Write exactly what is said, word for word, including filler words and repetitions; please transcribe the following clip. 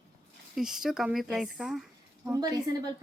ಇಷ್ಟು ಕಮ್ಮಿ ಪ್ರೈಸ್ಗಾ? ತುಂಬಾ ರೀಸನಬಲ್.